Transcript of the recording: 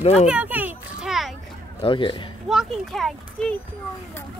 No. Okay, tag. Okay. Walking tag. 3, 2, 1, go.